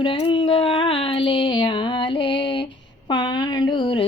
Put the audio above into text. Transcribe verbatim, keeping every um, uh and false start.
आले आले पांडुरंग.